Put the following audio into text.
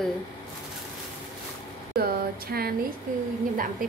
ឆានេះគឺខ្ញុំដាក់ម្ទេស។